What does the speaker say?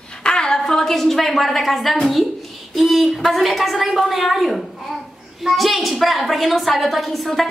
Ah, ela falou que a gente vai embora da casa da Mi. Mas a minha casa não é em Balneário. É, mas... Gente, pra quem não sabe, eu tô aqui em Santa